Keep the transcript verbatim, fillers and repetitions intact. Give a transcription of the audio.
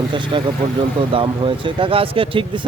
পঞ্চাশ টাকা পর্যন্ত দাম হয়েছে। কাকা, আজকে ঠিক দিছে?